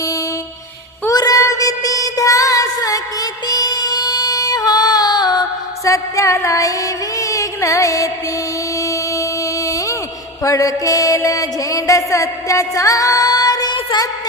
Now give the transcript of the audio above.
पुरविती ध्यास किती हो, सत्यालाही विघ्न येती. फडकेल झेंड सत्याचा रे.